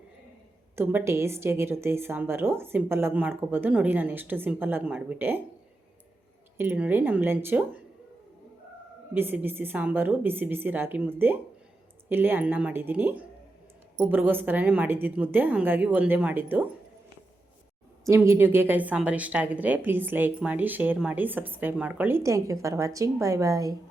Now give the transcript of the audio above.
ತುಂಬ ಟೇಸ್ಟಿಯಾಗಿರುತ್ತೆ ಈ ಸಾಂಬಾರು. ಸಿಂಪಲ್ಲಾಗಿ ಮಾಡ್ಕೋಬೋದು. ನೋಡಿ, ನಾನು ಎಷ್ಟು ಸಿಂಪಲ್ಲಾಗಿ ಮಾಡಿಬಿಟ್ಟೆ. ಇಲ್ಲಿ ನೋಡಿ, ನಮ್ಮ ಲಂಚು ಬಿಸಿ ಬಿಸಿ ಸಾಂಬಾರು, ಬಿಸಿ ಬಿಸಿ ರಾಗಿ ಮುದ್ದೆ. ಇಲ್ಲಿ ಅನ್ನ ಮಾಡಿದ್ದೀನಿ. ಒಬ್ರಿಗೋಸ್ಕರನೇ ಮಾಡಿದ್ದಿದ್ದು ಮುದ್ದೆ, ಹಾಗಾಗಿ ಒಂದೇ ಮಾಡಿದ್ದು. ನಿಮಗೆ ನುಗ್ಗೆಕಾಯಿ ಸಾಂಬಾರು ಇಷ್ಟ ಆಗಿದರೆ ಪ್ಲೀಸ್ ಲೈಕ್ ಮಾಡಿ, ಶೇರ್ ಮಾಡಿ, ಸಬ್ಸ್ಕ್ರೈಬ್ ಮಾಡ್ಕೊಳ್ಳಿ. Thank you for watching. Bye bye.